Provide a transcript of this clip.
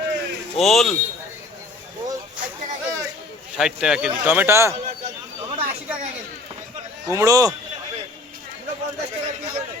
ওল 60 টাকা KG. Tomato? কুমড়ো?